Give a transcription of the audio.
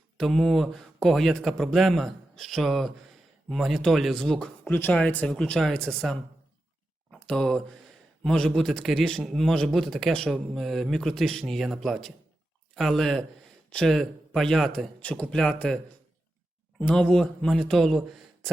Тому, в кого є така проблема, що в магнітолі звук включається, виключається сам, то може бути таке рішення, може бути таке, що мікротріщини є на платі. Але чи паяти, чи купляти нову магнітолу,